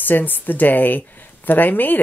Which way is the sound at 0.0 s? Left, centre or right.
Left.